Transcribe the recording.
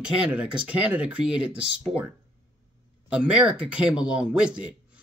Canada, because Canada created the sport. America came along with it.